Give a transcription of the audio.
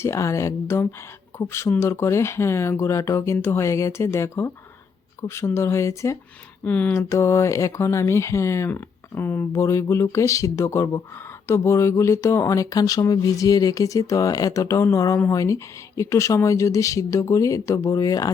আর একদম খুব সুন্দর করে গুঁড়াটাও কিন্তু হয়ে গেছে, দেখো খুব সুন্দর হয়েছে। তো এখন আমি বড়ইগুলোকে সিদ্ধ করব। তো বড়ইগুলি তো অনেকক্ষণ সময় ভিজিয়ে রেখেছি, তো এতটাও নরম হয়নি। একটু সময় যদি সিদ্ধ করি তো বড়ইয়ের।